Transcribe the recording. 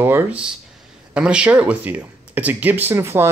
Yours. I'm going to share it with you. It's a Gibson Flying.